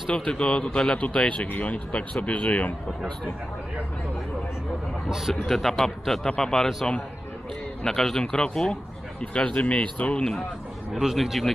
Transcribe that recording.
Tylko tutaj dla tutejszych i oni tu tak sobie żyją po prostu. I te tapa bary są na każdym kroku i w każdym miejscu, w różnych dziwnych.